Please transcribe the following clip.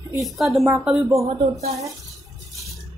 इसका धमाका भी बहुत होता है।